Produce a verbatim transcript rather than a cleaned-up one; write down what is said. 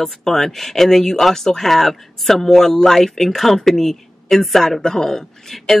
Fun. And then you also have some more life and company inside of the home. And